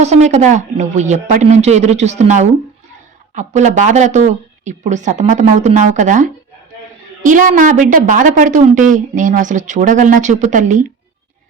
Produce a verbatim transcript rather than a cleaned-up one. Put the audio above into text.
కోసమే కదా నువ్వు ఎప్పటి నుంచో ఎదురు చూస్తున్నావు. అప్పుల బాధలతో ఇప్పుడు సతమతమవుతున్నావు కదా. ఇలా నా బిడ్డ బాధపడుతూ ఉంటే నేను అసలు చూడగలనా చెప్పు తల్లి?